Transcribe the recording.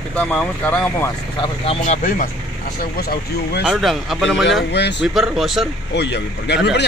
Kita mau sekarang apa, Mas? Kamu ngapain, Mas? AC wes, audio wes. Anu dang, apa namanya? Wiper, washer. Oh iya, wiper. Enggak ada wipernya.